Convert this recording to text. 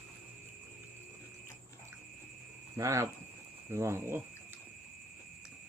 มาครับพี่น้องโอ้